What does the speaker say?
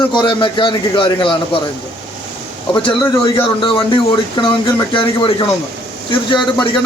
കുറേ മെക്കാനിക്ക് കാര്യങ്ങളാണ് പറയുന്നത്. അപ്പോൾ ചിലർ ചോദിക്കാറുണ്ട്, വണ്ടി ഓടിക്കണമെങ്കിൽ മെക്കാനിക്ക് പഠിക്കണമെന്ന്. തീർച്ചയായിട്ടും പഠിക്കേണ്ട.